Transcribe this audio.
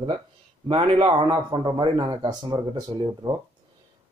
மேனுவலாக on off பண்ணுற மாதிரி நாங்கள் கஸ்டமர்கிட்ட சொல்லி விட்டுருவோம்.